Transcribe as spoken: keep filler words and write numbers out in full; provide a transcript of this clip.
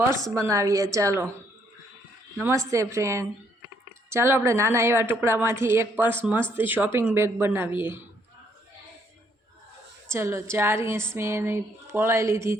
Purse બનાવીએ. ચાલો, નમસ્તે ફ્રેન્ડ, ચાલો આપણે નાના એવા ટુકડામાંથી એક પર્સ મસ્ત શોપિંગ બેગ બનાવીએ. ચલો, ચાર ઇંચ મેં એની પહોળાઈ લીધી.